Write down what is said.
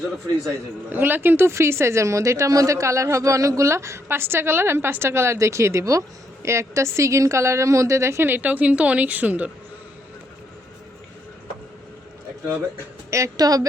Free size এগুলো। এগুলা কিন্তু ফ্রি সাইজের মধ্যে। এটার মধ্যে কালার হবে অনেকগুলা, পাঁচটা কালার। আমি পাঁচটা কালার দেখিয়ে দিব। একটা সিগিন কালারের মধ্যে দেখেন, এটাও কিন্তু অনেক সুন্দর। একটা হবে। একটা হবে।